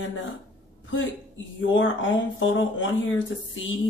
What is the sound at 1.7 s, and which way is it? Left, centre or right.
Speech, left.